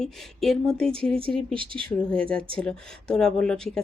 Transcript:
এর মধ্যেই ঝিরিঝিরি বৃষ্টি শুরু হয়ে যাচ্ছিল। তো ওরা বলল ঠিক আছে।